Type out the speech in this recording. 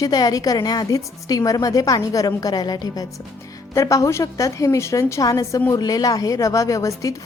तयारी करण्याआधीच स्टीमरमध्ये पाणी गरम करायला ठेवायचं. तर पाहू शकतात, हे मिश्रण छान असं मुरलेलं आहे. रवा व्यवस्थित.